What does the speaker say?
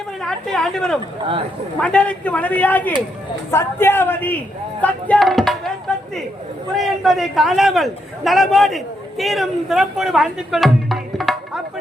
நாட்டை ஆண்டு வரும் மன்னருக்கு மனைவியாகி சத்யாவதி வேற்பட்டு குறை என்பதை காணாமல் நலமோடு தீரும் சிறப்போடு வாழ்ந்து கொள்கிறேன். அப்படி.